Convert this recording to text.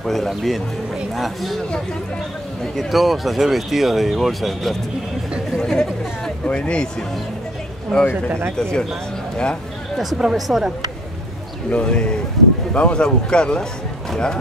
Pues del ambiente, buenazo. Hay que todos hacer vestidos de bolsa de plástico. Buenísimo. Ay, felicitaciones. ¿Ya? Ya su profesora. Lo de vamos a buscarlas, ¿ya?